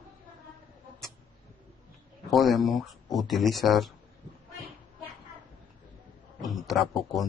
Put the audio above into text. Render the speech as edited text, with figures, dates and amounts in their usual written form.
Podemos utilizar un trapo con